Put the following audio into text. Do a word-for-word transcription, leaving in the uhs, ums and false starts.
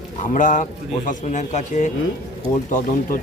আমরা প্রশাসনের কাছে ফুল তদন্ত।